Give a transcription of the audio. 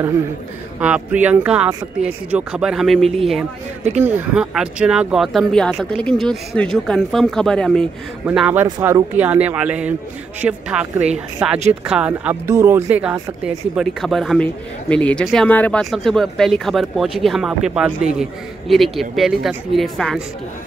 प्रियंका आ सकती है, ऐसी जो खबर हमें मिली है। लेकिन हाँ, अर्चना गौतम भी आ सकते हैं। लेकिन जो कंफर्म खबर है हमें, मुनव्वर फारूकी आने वाले हैं, शिव ठाकरे, साजिद खान, अब्दू रोज़ेक आ सकते हैं, ऐसी बड़ी खबर हमें मिली है। जैसे हमारे पास सबसे पहली खबर पहुंचेगी हम आपके पास देंगे। ये देखिए पहली तस्वीर है फैंस की।